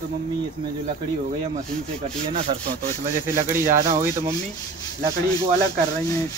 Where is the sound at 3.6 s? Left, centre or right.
Right.